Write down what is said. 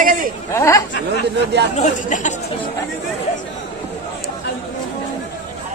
নদী।